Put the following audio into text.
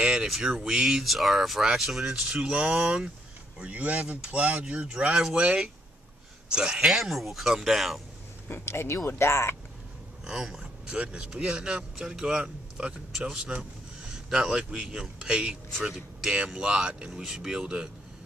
And if your weeds are a fraction of an inch too long, or you haven't plowed your driveway, the hammer will come down. And you will die. Oh my goodness. But yeah, no, gotta go out and fucking shovel snow. Not like we, pay for the damn lot and we should be able to.